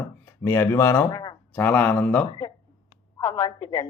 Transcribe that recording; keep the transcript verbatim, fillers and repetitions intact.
మీ అభిమానం చాలా ఆనందం. మంచిదండి.